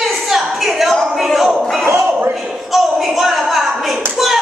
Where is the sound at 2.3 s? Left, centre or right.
Centre.